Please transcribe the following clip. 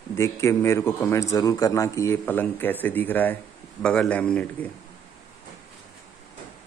देख के मेरे को कमेंट ज़रूर करना कि ये पलंग कैसे दिख रहा है बगैर लैमिनेट के।